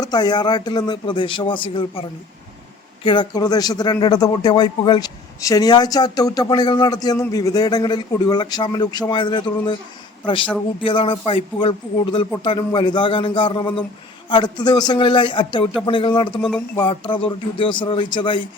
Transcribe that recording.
തയ്യാറായിട്ടില്ലെന്ന് പ്രദേശവാസികൾ പറഞ്ഞു. കിഴക്ക് പ്രദേശത്ത് രണ്ടിടത്ത് പൊട്ടിയ പൈപ്പുകൾ ശനിയാഴ്ച അറ്റകുറ്റപ്പണികൾ നടത്തിയെന്നും വിവിധയിടങ്ങളിൽ കുടിവെള്ളക്ഷാമം രൂക്ഷമായതിനെ തുടർന്ന് പ്രഷർ കൂട്ടിയതാണ് പൈപ്പുകൾ കൂടുതൽ പൊട്ടാനും വലുതാകാനും കാരണമെന്നും അടുത്ത ദിവസങ്ങളിലായി അറ്റകുറ്റപ്പണികൾ നടത്തുമെന്നും വാട്ടർ അതോറിറ്റി ഉദ്യോഗസ്ഥർ അറിയിച്ചതായി.